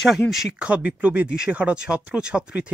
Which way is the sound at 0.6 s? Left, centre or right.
Right.